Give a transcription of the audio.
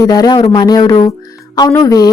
ಇದ್ದಾರೆ ಅವ್ರ ಮನೆಯವರು. ಅವನು.